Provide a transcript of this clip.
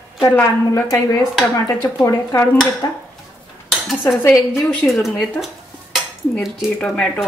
तर लहान मुलं काही वेळेस टमाट्याच्या फोड्या काढून घेतात, असं कसं एक जीव शिजून घेतं मिरची टोमॅटो.